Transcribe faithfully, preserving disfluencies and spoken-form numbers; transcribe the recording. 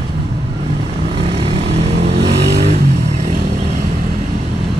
(no speech)